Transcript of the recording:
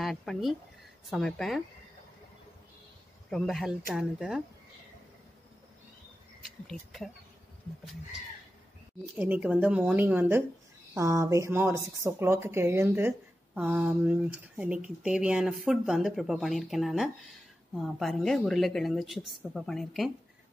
Add பண்ணி சமைப்பேன். ரொம்ப ஹெல்த்தானது. அப்படி இருக்கு. இன்றைக்கி வந்து மார்னிங் வந்து வேகமாக ஒரு 6 o'clock எழுந்து இன்றைக்கி தேவையான ஃபுட் வந்து ப்ரிப்பேர் பண்ணியிருக்கேன் நான். பாருங்கள், உருளைக்கிழங்கு சிப்ஸ் ப்ரிப்பேர் பண்ணியிருக்கேன்.